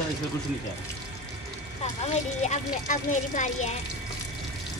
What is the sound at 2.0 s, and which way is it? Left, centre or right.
Speech, centre.